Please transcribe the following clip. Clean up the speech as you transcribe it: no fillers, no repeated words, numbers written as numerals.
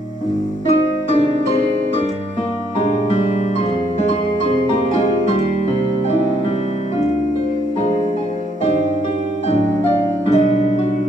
(no speech)